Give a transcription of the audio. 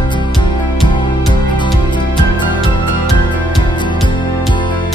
(no speech)